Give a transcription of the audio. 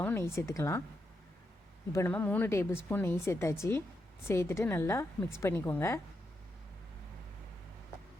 நெய் சேர்த்துக்கலாம். இப்போ நம்ம 3 டேபிள் ஸ்பூன் நெய் சேர்த்தாச்சு. சேர்த்துட்டு நல்லா மிக்ஸ் பண்ணிக்கோங்க.